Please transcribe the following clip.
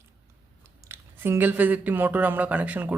Single phase একটি motor আমরা connection.